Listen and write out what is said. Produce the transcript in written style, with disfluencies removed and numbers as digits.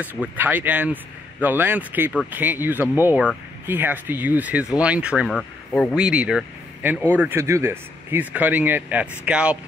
With tight ends, the landscaper can't use a mower. He has to use his line trimmer or weed eater in order to do this. He's cutting it at scalped.